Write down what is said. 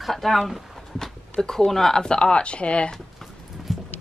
Cut down the corner of the arch here.